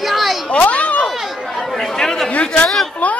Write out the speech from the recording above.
Oh! You got influenced.